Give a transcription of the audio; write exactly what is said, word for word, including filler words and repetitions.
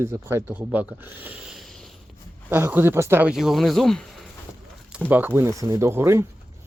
Запхати того бака. А куди поставити його внизу? Бак винесений до гори.